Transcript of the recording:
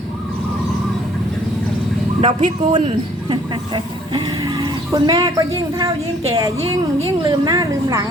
ดอกพิกุล คุณแม่ก็ยิ่งเฒ่ายิ่งแก่ยิ่งลืมหน้าลืมหลัง